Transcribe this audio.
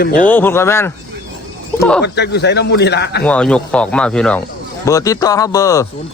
โอ้คุณกับแม่น มันจักอยู่ใส่น้ำมูนี่ละ งัวยกคอกมาพี่น้อง เบอร์ติดต่อเขาเบอร์